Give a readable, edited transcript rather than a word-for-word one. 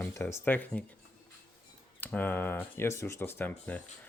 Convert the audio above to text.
MTS Technic. Jest już dostępny.